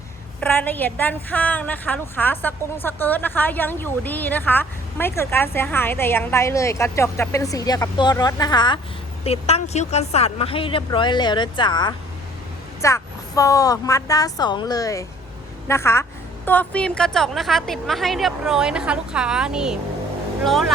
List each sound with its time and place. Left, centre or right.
0.3 s a woman's voice: centre